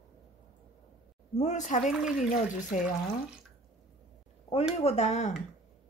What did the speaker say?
물 400ml 넣어주세요. 올리고당.